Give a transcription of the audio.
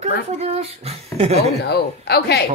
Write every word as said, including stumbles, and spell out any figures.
Care for this. Oh no. Okay.